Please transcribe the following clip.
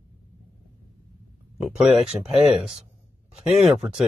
Little play action pass. Plenty of protection.